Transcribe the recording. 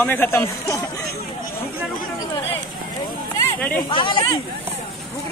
हमें खत्म। रेडी।